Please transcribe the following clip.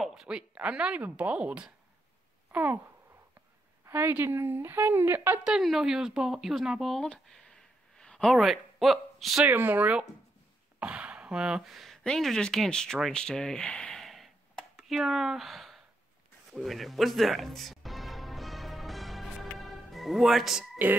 Wait, I'm not even bald. Oh. I didn't know he was bald. He was not bald. All right. Well, see you, Mario. Well, things are just getting strange today. Yeah. Wait a minute. What's that? What is